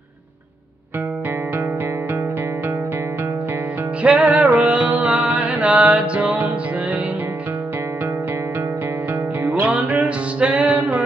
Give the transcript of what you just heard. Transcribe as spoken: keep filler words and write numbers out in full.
Caroline, I don't think you understand.